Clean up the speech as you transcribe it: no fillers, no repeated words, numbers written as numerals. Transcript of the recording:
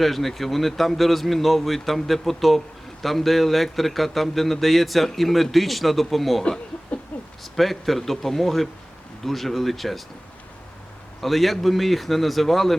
Пожежники, вони там, де розміновують, там, де потоп, там, де електрика, там, де надається і медична допомога. Спектр допомоги дуже величезний. Але як би ми їх не називали,